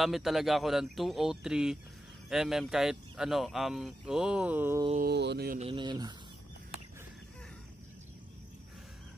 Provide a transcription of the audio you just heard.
Gamit talaga ako ng 203 mm kahit ano, oh, ano yun, ano yun.